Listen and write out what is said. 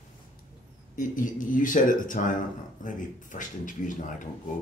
You said at the time, maybe first interviews now I don't go.